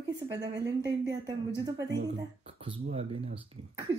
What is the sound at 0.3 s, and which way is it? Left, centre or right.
Speech, centre.